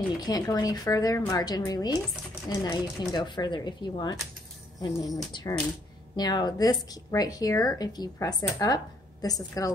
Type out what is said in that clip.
And you can't go any further, margin release, and now you can go further if you want, and then return. Now this right here, if you press it up, this is going to